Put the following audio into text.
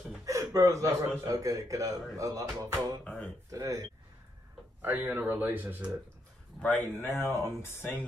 Bro, it's not right. Okay, can I unlock my phone? All right. Today. Are you in a relationship? Right now, I'm single.